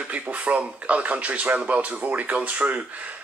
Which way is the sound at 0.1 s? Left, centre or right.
Right.